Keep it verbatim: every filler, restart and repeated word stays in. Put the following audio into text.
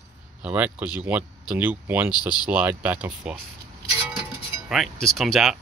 All right, 'cause you want the new ones to slide back and forth. All right, this comes out.